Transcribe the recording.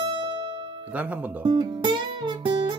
그 다음에 한 번 더.